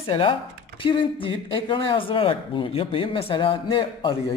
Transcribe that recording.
Mesela print deyip ekrana yazdırarak bunu yapayım. Mesela ne arayayım?